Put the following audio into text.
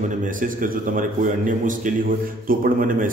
મને મેસેજ કરજો. તમારે કોઈ અન્ય મુશ્કેલી હોય તો પણ મને મેસેજ.